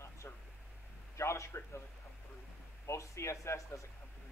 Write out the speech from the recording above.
Not served it. JavaScript doesn't come through. Most CSS doesn't come through.